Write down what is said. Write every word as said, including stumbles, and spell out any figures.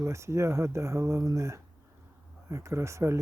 Ягода головне. Краса.